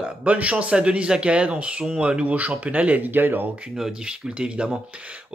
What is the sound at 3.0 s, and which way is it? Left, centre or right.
Speech, right.